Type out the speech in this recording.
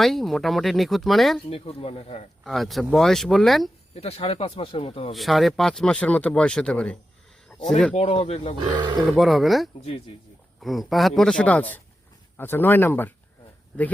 মোটামুটি নিখুঁত মানের। নিখুঁত মানে, হ্যাঁ। আচ্ছা, বয়স বললেন? এটা 5.5 মাসের মতো হবে। 5.5 মাসের মতো বয়স হতে পারে। অনেক বড় হবে এগুলা গরু। এগুলো বড় হবে না? জি জি জি। পা হাত মোটা সোটা আছে। আচ্ছা, 9 নাম্বার দেখি।